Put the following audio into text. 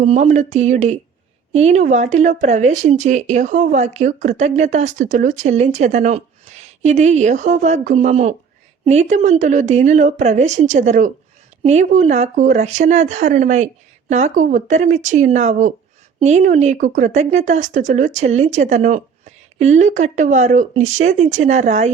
గుమ్మములు తీయుడి, నేను వాటిలో ప్రవేశించి యెహోవాకు కృతజ్ఞతాస్తుతులు చెల్లించెదను. ఇది యెహోవా గుమ్మము, నీతిమంతులు దీనిలో ప్రవేశించెదరు. నీవు నాకు రక్షణాధారణమై నాకు ఉత్తరమిచ్చియున్నావు. నేను నీకు కృతజ్ఞతాస్తుతులు చెల్లించెదను. ఇల్లు కట్టువారు నిషేధించిన రాయి.